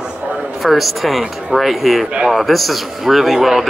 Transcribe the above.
First tank right here. Wow, this is really well done.